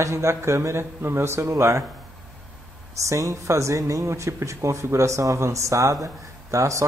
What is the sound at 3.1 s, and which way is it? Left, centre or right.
A woman's voice, right.